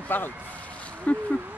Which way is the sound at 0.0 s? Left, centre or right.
Left.